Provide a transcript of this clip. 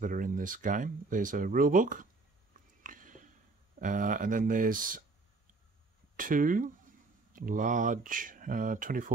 That are in this game. There's a rule book, and then there's two large 24